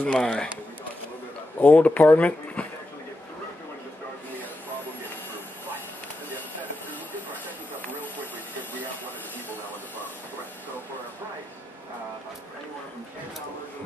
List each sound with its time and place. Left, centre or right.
0.0 s speech: centre
1.6 s speech: left